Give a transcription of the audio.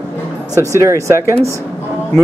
Subsidiary seconds.